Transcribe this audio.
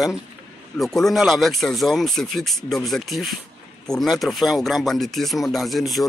Le colonel avec ses hommes se fixe d'objectifs pour mettre fin au grand banditisme dans une zone.